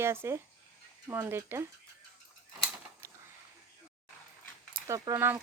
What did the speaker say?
আছে মন্দিরটা। তো প্রণাম।